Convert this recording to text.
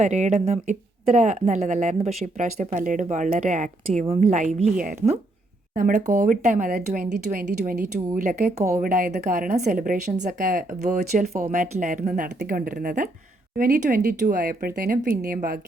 പരേഡൊന്നും ഇത്ര നല്ലതല്ലായിരുന്നു. പക്ഷേ ഇപ്രാവശ്യത്തെ പരേഡ് വളരെ ആക്റ്റീവും ലൈവ്ലി ആയിരുന്നു. നമ്മുടെ കോവിഡ് ടൈം, അതായത് 2020 22-ലൊക്കെ കോവിഡ് ആയത് കാരണം സെലിബ്രേഷൻസൊക്കെ വെർച്വൽ ഫോമാറ്റിലായിരുന്നു നടത്തിക്കൊണ്ടിരുന്നത്. 2022 ആയപ്പോഴത്തേനും പിന്നെയും ബാക്കി.